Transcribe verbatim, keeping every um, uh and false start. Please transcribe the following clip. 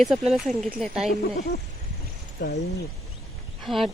हेच आपल्याला सांगितलंय, टाइम नाही. टाइम. हा.